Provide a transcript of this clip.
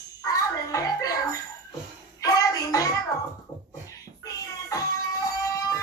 I've been living heavy metal.